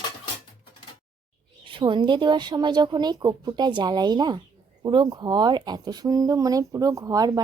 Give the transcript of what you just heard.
সন্ধে দেওয়ার সময় যখন এই কর্পূরটা জ্বালাই না, পুরো ঘর এত সুন্দর, মানে পুরো ঘর।